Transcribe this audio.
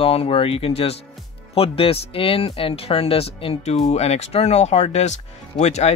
Where you can just put this in and turn this into an external hard disk, which I